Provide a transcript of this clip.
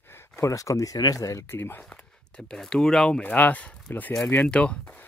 por las condiciones del clima. Temperatura, humedad, velocidad del viento.